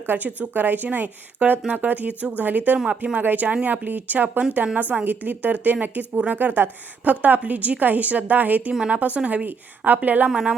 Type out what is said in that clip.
प्रकारची चूक करायची नाही. कळत नकळत ही चूक झाली तर माफी मागायची आणि आपली इच्छा आपण त्यांना सांगितली तर ते नक्कीच पूर्ण करतात. फक्त आपली जी काही श्रद्धा आहे ती मनापासून हवी. आपल्याला मना.